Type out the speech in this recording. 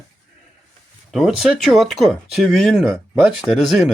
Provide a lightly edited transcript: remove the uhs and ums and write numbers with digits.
Тут все чітко, цивільно. Бачите, резина.